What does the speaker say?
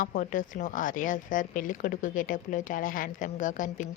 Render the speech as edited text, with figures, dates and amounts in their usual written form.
ఆ ఫొటోస్లో ఆర్య సార్ పెళ్లి కొడుకు గెటప్లో చాలా హ్యాండ్సమ్గా కనిపించారు.